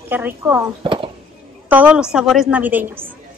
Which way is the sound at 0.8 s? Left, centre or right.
Right.